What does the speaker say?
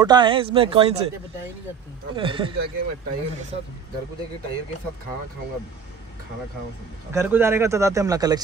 छोटा है इसमें कॉइन से। बताई नहीं जाती। अब घर को जाके मैं टाइगर के साथ, घर को जाके टाइगर के साथ खाना खाऊंगा, खाना खाऊंगा। घर को जाने का तो जाते हम ना कलेक्शन।